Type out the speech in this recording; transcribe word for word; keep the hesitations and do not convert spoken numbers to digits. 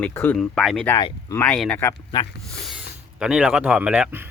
มีคลื่นไปไม่ได้ไม่นะครับนะ ตอนนี้เราก็ถอดมาแล้ว